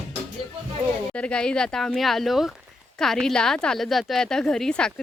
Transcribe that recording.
तर गाईज, आता आम्ही आलो खारीला, चालत जातोय आता घरी. साखर.